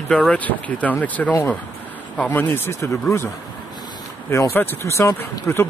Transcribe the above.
Barrett, qui est un excellent harmoniciste de blues. Et en fait, c'est tout simple, plutôt que